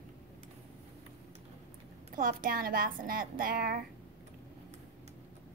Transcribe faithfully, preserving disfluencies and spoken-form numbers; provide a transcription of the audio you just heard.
Plop down a bassinet there.